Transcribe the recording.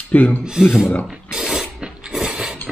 对呀，为什么呢？